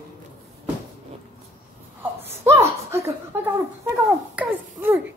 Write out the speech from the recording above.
Oh, I got him, guys.